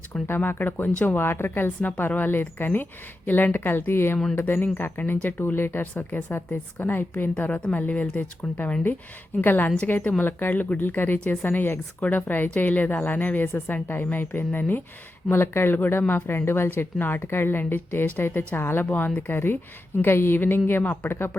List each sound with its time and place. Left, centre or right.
0.1 s a woman's voice: left